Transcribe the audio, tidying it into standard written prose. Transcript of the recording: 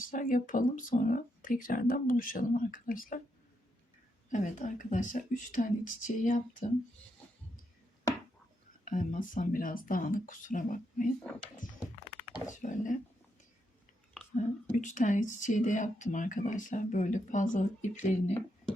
Yapalım, sonra tekrardan buluşalım arkadaşlar. Evet arkadaşlar, 3 tane çiçeği yaptım. Ay, masam biraz dağınık, kusura bakmayın. Şöyle 3 tane çiçeği de yaptım arkadaşlar. Böyle fazlalık iplerini